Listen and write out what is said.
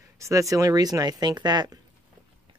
So that's the only reason I think that.